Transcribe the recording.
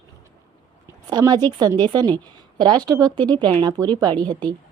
સામાજિક સંદેશ અને રાષ્ટ્રભક્તિની પ્રેરણા પૂરી પાડી હતી.